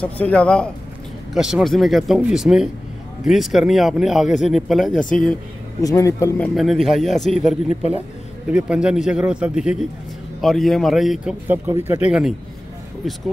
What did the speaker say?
सबसे ज़्यादा कस्टमर से मैं कहता हूँ इसमें ग्रीस करनी है आपने, आगे से निप्पल है, जैसे ये उसमें निप्पल मैंने दिखाई है, ऐसे इधर भी निप्पल है। जब ये पंजा नीचे करो तब दिखेगी, और ये हमारा ये तब कभी कटेगा नहीं। तो इसको।